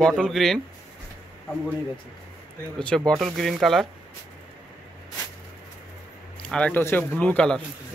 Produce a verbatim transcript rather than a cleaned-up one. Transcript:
Bottle green হচ্ছে, bottle green colour, আর একটা হচ্ছে ব্লু কালার।